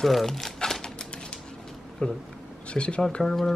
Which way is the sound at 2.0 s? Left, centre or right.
Left.